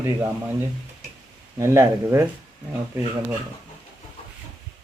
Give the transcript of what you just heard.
அம்மா நல்லா இருக்குது. நான் எப்படி இருக்குன்னு சொல்கிறேன்.